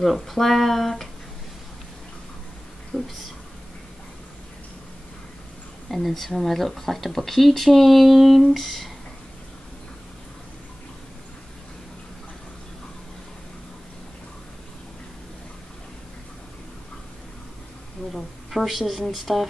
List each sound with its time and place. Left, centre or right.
0.0 s speech: centre
2.9 s a sound: centre
5.9 s speech: centre
18.1 s speech: centre